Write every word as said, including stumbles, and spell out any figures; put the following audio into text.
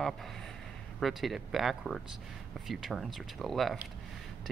Rotate it backwards a few turns or to the left.